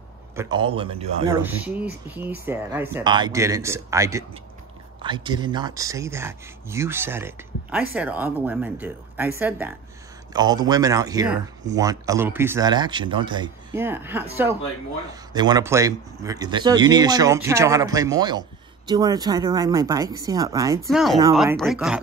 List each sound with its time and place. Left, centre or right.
0.4 s speech: centre
1.4 s speech: centre
21.4 s speech: centre